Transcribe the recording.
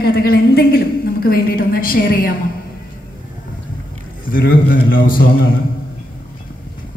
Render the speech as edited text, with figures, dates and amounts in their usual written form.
കഥകൾ എന്തെങ്കിലും നമുക്ക് വേണ്ടിയിട്ടൊന്ന് ഷെയർ ചെയ്യാമോ? ഇതൊരു ലവ് സോങ് ആണ്.